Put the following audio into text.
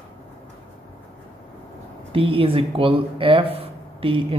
T is equal F T.